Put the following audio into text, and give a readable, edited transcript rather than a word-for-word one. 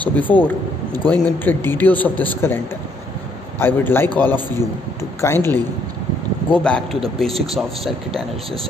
So before going into the details of this current, I would like all of you to kindly go back to the basics of circuit analysis.